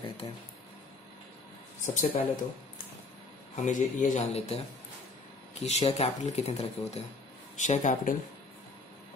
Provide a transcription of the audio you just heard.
कहते हैं। सबसे पहले तो हम ये जान लेते हैं कि शेयर कैपिटल कितने तरह के होते हैं। Share capital.